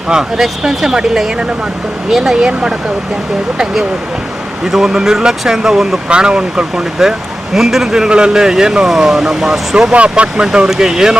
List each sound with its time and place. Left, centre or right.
0.1 s speech: centre
4.6 s speech: centre
7.5 s speech: centre
9.9 s speech: right